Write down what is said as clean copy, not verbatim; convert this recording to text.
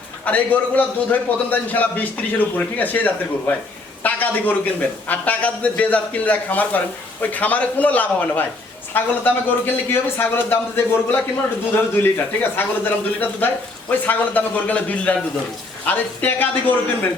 আর এই গরুগুলোর দুধ হয় প্রথমটা ইনশাল্লাহ 20-30-এর উপরে, ঠিক আছে? সেই জাতের গরু ভাই। টাকা দিয়ে গরু কিনবেন, আর টাকা দিয়ে যে জাত কিনলে খামার করেন ওই খামারে কোনো লাভ হবে না ভাই। ছাগলের দামে গরু কিনলে কি হবে? ছাগলের দাম দিয়ে যে গরুগুলো কিনবেন ওটা দুধ হবে 2 লিটার, ঠিক আছে? ছাগলের দাম 2 লিটার দুধ হয়, ওই ছাগলের দামে গরু কিনলে 2 লিটার দুধ হবে। আর এই টাকা দিয়ে গরু কিনবেন।